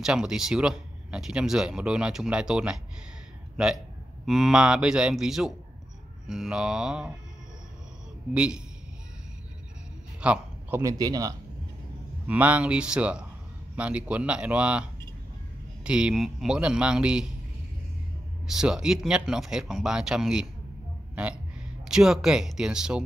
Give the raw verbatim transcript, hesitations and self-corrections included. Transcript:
Trăm một tí xíu thôi, là chín trăm rưỡi một đôi loa trung Diatone này. Đấy, mà bây giờ em ví dụ nó bị hỏng không lên tiếng chẳng hạn, mang đi sửa, mang đi cuốn lại loa thì mỗi lần mang đi sửa ít nhất nó phải hết khoảng ba trăm nghìn. Đấy, chưa kể tiền số.